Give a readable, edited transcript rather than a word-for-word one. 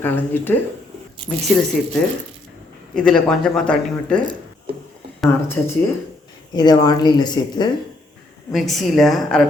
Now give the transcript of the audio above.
களைஞ்சிட்டு மிக்சியில் சேர்த்து இதில் கொஞ்சமாக தண்ணி விட்டு அரைச்சாச்சு. இதை வாணலியில் சேர்த்து மிக்சியில் அரை.